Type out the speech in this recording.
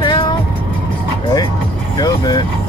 Now. Right? Killed it.